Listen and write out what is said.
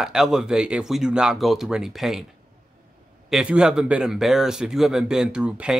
Elevate if we do not go through any pain. If you haven't been embarrassed, if you haven't been through pain,